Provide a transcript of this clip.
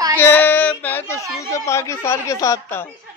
कि मैं तो शुरू से पाकिस्तान के साथ था।